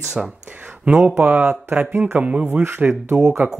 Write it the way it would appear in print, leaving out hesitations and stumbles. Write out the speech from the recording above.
Но по тропинкам мы вышли до какого-то